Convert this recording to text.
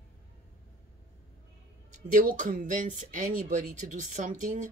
They will convince anybody to do something.